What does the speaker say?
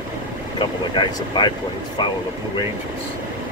A couple of guys in biplanes follow the Blue Angels.